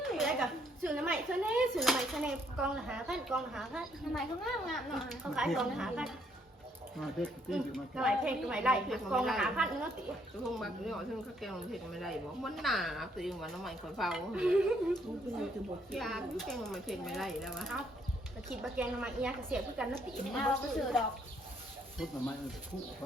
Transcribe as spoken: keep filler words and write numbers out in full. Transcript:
แล้วก็ซื้อน้ำใหม่ซื้อแน่ซื้อน้ำใหม่ซื้อแน่กองละหาพันกองละหาพัน ทำไมเขางามงามเนาะ เขาขายกองละหาพัน มาเพชรที่อยู่มา น้ำใหม่เพลงน้ำใหม่ไล่กองละหาพันเนื้อตี ตัวคงบักเรื่องซึ่งข้าวแกงมันเผ็ดไม่ได้บอกมันหนาตัวเองว่าน้ำใหม่ข่อยเผาอยากแกงมันเผ็ดไม่ได้แล้ววะ เอาก็คิดว่าแกงน้ำใหม่อีหยังก็เสียคือกันนะตี เอาไปซื้อดอก พุทธมาผู้